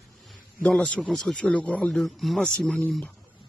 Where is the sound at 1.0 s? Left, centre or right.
Centre.